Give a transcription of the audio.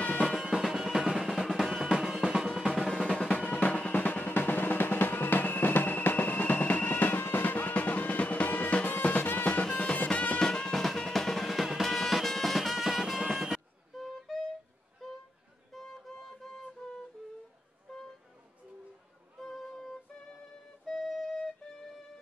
(no speech)